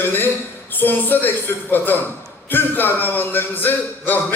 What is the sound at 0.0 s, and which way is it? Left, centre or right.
A man's voice, left.